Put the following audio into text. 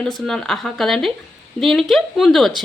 2 సున్నాలు అహ కదండి, దీనికి ముందు వచ్చే.